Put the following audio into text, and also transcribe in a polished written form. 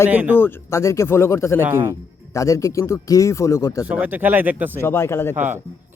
কিন্তু তাদেরকে ফলো করতেছে না কেউই, তাদেরকে কিন্তু কেউই ফলো করতেছে না। সবাই তো খেলাই দেখতেছে। সবাই খেলা দেখতেছে।